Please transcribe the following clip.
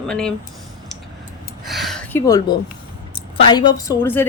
মানে কি বলবো, ফাইভ অফ সোর্সের।